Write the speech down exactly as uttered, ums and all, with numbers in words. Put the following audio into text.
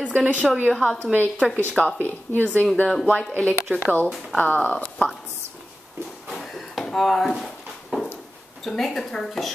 Is going to show you how to make Turkish coffee using the white electrical uh, pots. Uh, to make a Turkish